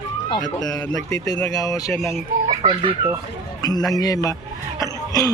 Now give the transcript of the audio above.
At nagtitinda nga ho siya ng kwan dito, ng yema.